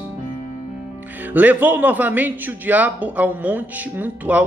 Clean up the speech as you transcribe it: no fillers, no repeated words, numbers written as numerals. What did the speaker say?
Levou novamente o diabo a um monte muito alto.